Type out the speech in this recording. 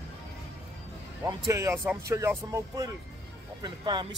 Well, I'm gonna tell y'all, so I'm gonna show y'all some more footage. I'm finna find me.